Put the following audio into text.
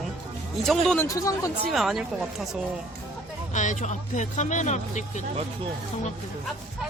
이 정도는 초상권 침해 아닐 것 같아서. 아니, 저 앞에 카메라로 찍게. 맞춰. 삼각대.